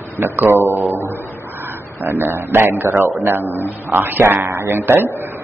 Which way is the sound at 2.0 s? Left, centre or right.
Right.